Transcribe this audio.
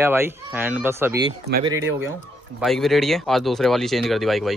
भाई। एंड बस अभी मैं भी रेडी हो गया हूँ, बाइक भी रेडी है। आज दूसरे वाली चेंज कर दी बाइक भाई।